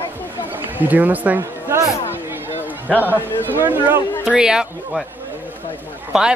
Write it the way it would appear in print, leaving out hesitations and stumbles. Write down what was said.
You doing this thing? Duh. 3 out. What? 5.